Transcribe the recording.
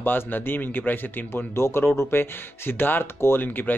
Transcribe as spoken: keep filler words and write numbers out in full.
शाहबाज नदीम, इनकी प्राइस है तीन पॉइंट दो करोड़ रुपए। सिद्धार्थ कौल, इनकी प्राइस।